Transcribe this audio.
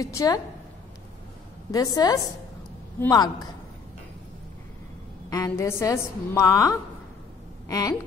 Picture. This is mug and this is ma and